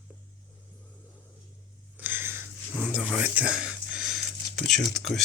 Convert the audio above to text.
Ну, давайте спочатку.